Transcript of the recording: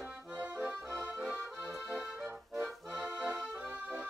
(no speech)